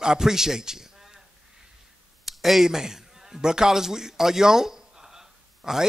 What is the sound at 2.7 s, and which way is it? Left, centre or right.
A man's voice, centre.